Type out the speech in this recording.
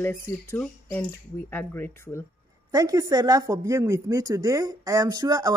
Bless you too, and we are grateful. Thank you, Sellah, for being with me today. I am sure our